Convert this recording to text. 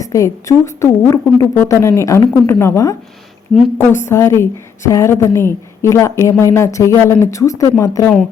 చూస్తూ ఊరుకుంటూ పోతానని అనుకుంటున్నావా? ఇంకోసారి శారదని ఇలా ఏమైనా చెయ్యాలని చూస్తే మాత్రం.